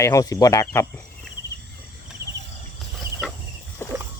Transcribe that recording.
เฮาสิบ่ดักครับ